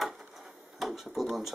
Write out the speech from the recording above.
Także podłączamy.